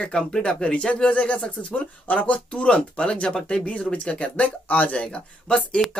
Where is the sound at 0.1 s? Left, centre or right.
Left.